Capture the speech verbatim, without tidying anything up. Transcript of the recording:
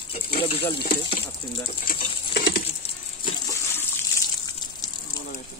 Bu da güzel bir şey aslında.